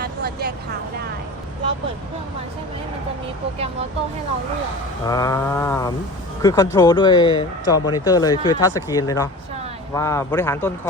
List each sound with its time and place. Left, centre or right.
0.0 s vehicle: right
5.0 s speech: centre